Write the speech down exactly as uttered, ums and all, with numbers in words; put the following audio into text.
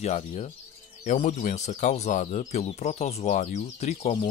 Diária é uma doença causada pelo protozoário Trichomonas.